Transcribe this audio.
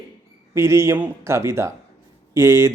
വിരിയും കവിത ഏത്?